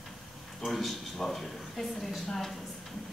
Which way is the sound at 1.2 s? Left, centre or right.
Centre.